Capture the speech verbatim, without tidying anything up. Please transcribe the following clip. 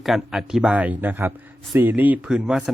การอธิบายนะครับ ซีรีส์พื้นวาส